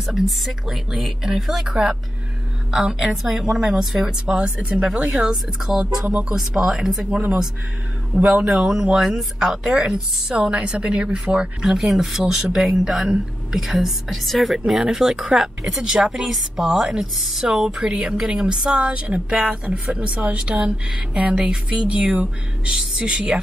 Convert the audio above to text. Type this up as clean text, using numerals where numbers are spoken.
I've been sick lately and I feel like crap. And it's one of my most favorite spas. It's in Beverly Hills. It's called Tomoko Spa, and it's like one of the most well-known ones out there, and it's so nice. I've been here before, and I'm getting the full shebang done because I deserve it, man. I feel like crap. It's a Japanese spa and it's so pretty. I'm getting a massage and a bath and a foot massage done, and they feed you sushi.